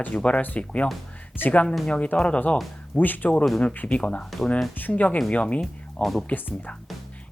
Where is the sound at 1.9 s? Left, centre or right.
Left.